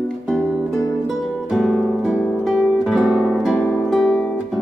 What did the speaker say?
(no speech)